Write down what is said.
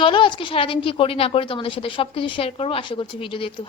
চলো আজকে সারাদিন কি করি না করি তোমাদের সাথে সবকিছু শেয়ার করবো। আশা করছি ভিডিও দেখতে।